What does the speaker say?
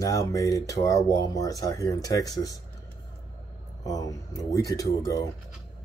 Now made it to our Walmarts out here in Texas a week or two ago.